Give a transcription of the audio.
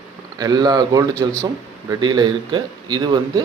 எல்லா கோல்டு ஜுவல்ஸும் ரெடியில் இருக்குது. இது வந்து.